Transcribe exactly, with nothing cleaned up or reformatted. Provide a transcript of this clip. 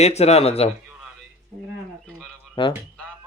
हेच राहणार जाऊ. रानात. हा.